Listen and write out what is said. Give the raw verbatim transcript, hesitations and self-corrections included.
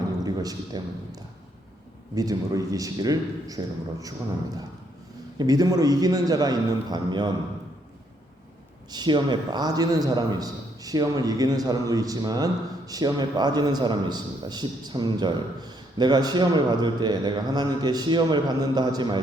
우리 것이기 때문입니다. 믿음으로 이기시기를 주의 이름으로 축원합니다. 믿음으로 이기는 자가 있는 반면 시험에 빠지는 사람이 있어요. 시험을 이기는 사람도 있지만 시험에 빠지는 사람이 있습니다. 십삼 절, 내가 시험을 받을 때 내가 하나님께 시험을 받는다 하지 말.